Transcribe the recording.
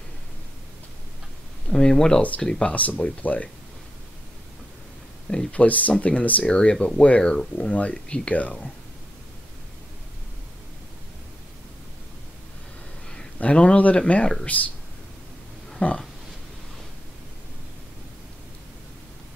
I mean, what else could he possibly play? He plays something in this area, but where might he go? I don't know that it matters. Huh.